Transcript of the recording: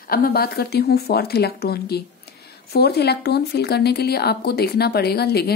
अब मैं बात करती हूँ फोर्थ इलेक्ट्रॉन की। Fourth electron fill करने के लिए आपको देखना पड़ेगा लिगेंड।